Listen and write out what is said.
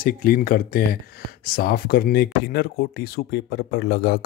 से क्लीन करते हैं। साफ करने थिनर को टिश्यू पेपर पर लगा।